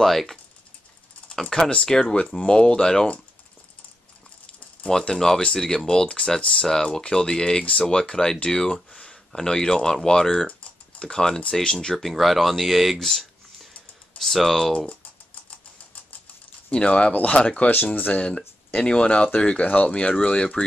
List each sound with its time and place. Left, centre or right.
0.0 s speech: centre
4.8 s speech: centre
12.0 s speech: centre
16.7 s speech: centre